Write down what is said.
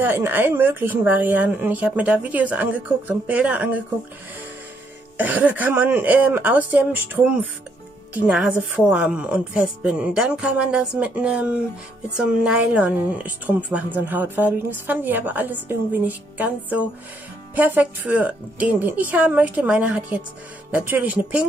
In allen möglichen Varianten. Ich habe mir da Videos angeguckt und Bilder angeguckt. Da kann man aus dem Strumpf die Nase formen und festbinden. Dann kann man das mit so einem Nylonstrumpf machen, so einem hautfarbigen. Das fand ich aber alles irgendwie nicht ganz so perfekt für den, den ich haben möchte. Meiner hat jetzt natürlich eine